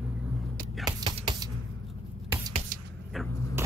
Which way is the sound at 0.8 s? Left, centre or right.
Centre.